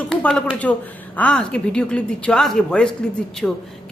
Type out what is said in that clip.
খুব ভালো করেছো, আজকে ভিডিও ক্লিপ দিচ্ছ, আজকে ভয়েস ক্লিপ দিচ্ছ।